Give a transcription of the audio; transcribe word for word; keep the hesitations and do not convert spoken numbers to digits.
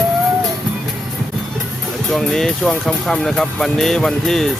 ช่วงนี้ช่วงค่ำๆนะครับ วันนี้วันที่